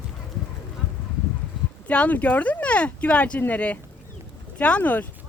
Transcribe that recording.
Canur, gördün mü güvercinleri? Canur.